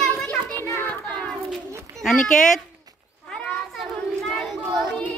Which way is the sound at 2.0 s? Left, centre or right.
Centre.